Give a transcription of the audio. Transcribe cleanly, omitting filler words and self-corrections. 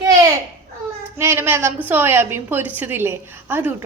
ഞാൻ അതിന് മേലെ നമുക്ക് സോയാബീൻ പൊരിച്ചതില്ലേ, അത്.